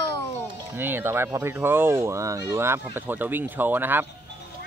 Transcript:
นี่ต่อไปพอเพโทรดูนะครับพอเพโทรจะวิ่งโชว์นะครับ